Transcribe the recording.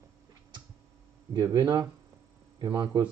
Gewinner. Wir machen kurz.